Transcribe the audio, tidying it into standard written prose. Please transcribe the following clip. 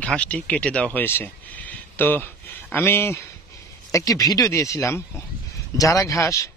ঘাসটি কেটে দেওয়া হয়েছে। তো আমি একটি ভিডিও দিয়েছিলাম, যারা ঘাস।